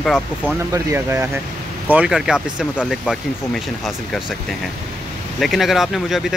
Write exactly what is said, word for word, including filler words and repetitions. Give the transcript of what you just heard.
पर आपको phone number दिया गया है, कॉल करके आप इससे मुताल्लिक़ बाकी इन्फॉर्मेशन हासिल कर सकते हैं। लेकिन अगर आपने मुझे अभी तक।